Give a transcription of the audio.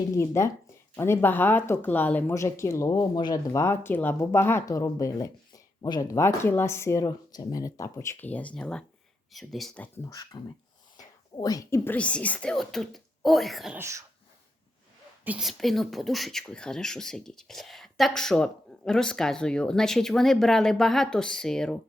Да? Вони багато клали, може, кіло, може, 2 кіла, бо багато робили. Може, 2 кіла сиру. Це в мене тапочки я зняла, сюди стать ножками. Ой, і присісти отут. Ой, хорошо. Під спину подушечку і хорошо сидіть. Так що, розказую, значить, вони брали багато сиру.